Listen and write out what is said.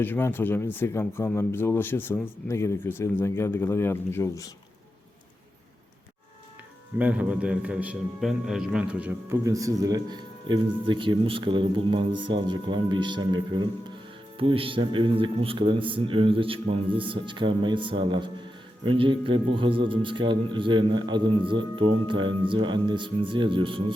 Ercüment Hocam Instagram kanalından bize ulaşırsanız ne gerekiyorsa elimizden geldiği kadar yardımcı oluruz. Merhaba değerli kardeşlerim, ben Ercüment Hoca. Bugün sizlere evinizdeki muskaları bulmanızı sağlayacak olan bir işlem yapıyorum. Bu işlem evinizdeki muskaların sizin önünüze çıkarmayı sağlar. Öncelikle bu hazırladığımız kağıdın üzerine adınızı, doğum tarihinizi ve anne isminizi yazıyorsunuz.